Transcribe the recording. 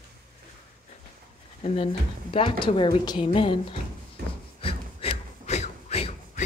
And then back to where we came in.